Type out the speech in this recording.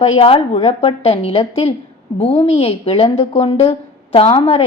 கலப்பையால் உழப்பட்ட நிலத்தில் பூமியைப் பிளந்து கொண்டு தாமரை.